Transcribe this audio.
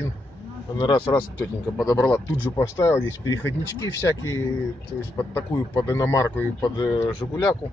Она раз-раз тетенька подобрала, тут же поставил. Есть переходнички всякие, то есть под такую, под иномарку и под Жигуляку.